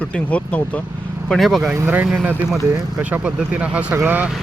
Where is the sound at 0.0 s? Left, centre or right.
Centre.